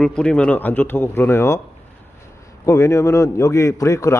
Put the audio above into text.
뿌리면은 안 좋다고 그러네요. 왜냐면은 여기 브레이크.